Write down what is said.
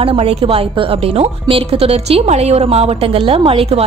மழைக்கு வாய்ப்பு அப்படின்னும், மேற்கு தொடர்ச்சி மலையோர மாவட்டங்கள்ல மழைக்கு.